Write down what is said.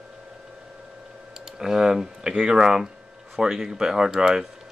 A gig of RAM, 40 gigabyte hard drive.